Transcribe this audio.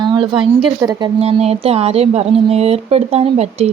ഞങ്ങൾ ഭയങ്കര തിരക്കായിരുന്നു. ഞാൻ നേരത്തെ ആരെയും പറഞ്ഞൊന്നും ഏർപ്പെടുത്താനും പറ്റിയില്ല.